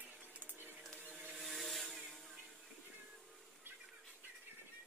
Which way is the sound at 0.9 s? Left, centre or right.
Left.